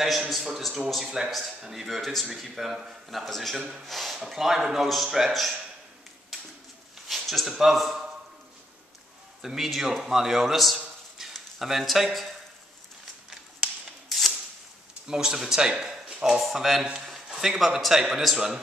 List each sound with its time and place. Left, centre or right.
0.0 s a man's voice: centre
3.8 s a sound: centre
4.2 s a man's voice: centre
6.3 s a sound: centre
7.1 s speech: centre
9.4 s a man's voice: centre
13.6 s a sound: centre
15.0 s speech: centre
16.8 s a man's voice: centre
17.1 s a man's voice: centre